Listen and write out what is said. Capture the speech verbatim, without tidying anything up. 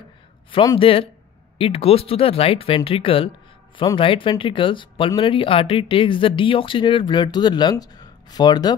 From there, it goes to the right ventricle. From right ventricles, pulmonary artery takes the deoxygenated blood to the lungs for the